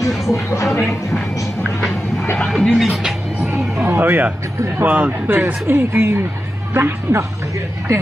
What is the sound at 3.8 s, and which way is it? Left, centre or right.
Speech, right.